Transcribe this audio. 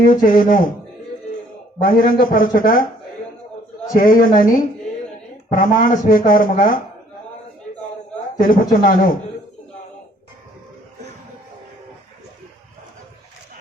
తెలియచేయును, బహిరంగపరచుట చేయునని ప్రమాణ స్వీకారముగా తెలుపుచున్నాను.